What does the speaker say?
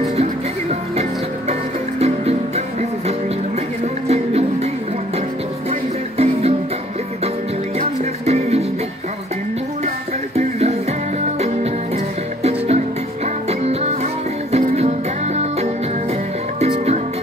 This is history and I'm making on me. Point blank, close range, that P. If it goes a million, that's me. I was getting moolah, baby. Havana, ooh, na, na. Half of my heart is in Havana, ooh, na, na.